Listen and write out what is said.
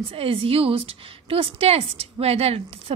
Is used to test whether the